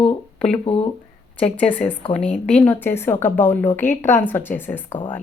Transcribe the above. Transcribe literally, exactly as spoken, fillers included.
పులుపు చెక్ చేసేసుకొని దీన్ని వచ్చేసి ఒక బౌల్లోకి ట్రాన్స్ఫర్ చేసేసుకోవాలి.